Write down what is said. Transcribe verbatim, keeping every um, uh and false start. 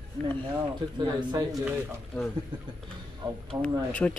แม่นแล้ว ทึกเลยใส่เลย เออเอาของเลย Cho.